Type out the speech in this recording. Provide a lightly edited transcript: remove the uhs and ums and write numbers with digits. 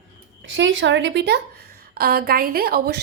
সেই স্বরলিপিটা গাইলে অবশ্যই।